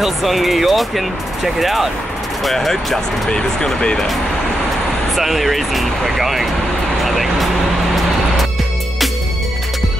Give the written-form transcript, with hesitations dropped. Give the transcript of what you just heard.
Hillsong, New York and check it out. Well, I hope Justin Bieber's gonna be there. It's the only reason we're going, I think.